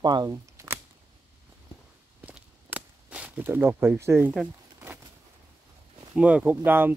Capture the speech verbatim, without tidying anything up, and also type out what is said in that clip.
ប៉ើងទៅដុះព្រៃផ្សេងទៅមើលគ្រប់ដើម។